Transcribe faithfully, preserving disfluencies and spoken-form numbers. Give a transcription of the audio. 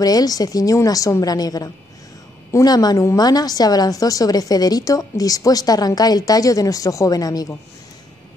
Él se ciñó una sombra negra. Una mano humana se abalanzó sobre Federito, dispuesta a arrancar el tallo de nuestro joven amigo.